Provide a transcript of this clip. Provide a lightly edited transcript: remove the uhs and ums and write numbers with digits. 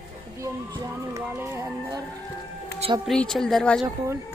अभी हम जाने वाले हैं अंदर। छपरी चल दरवाजा खोल।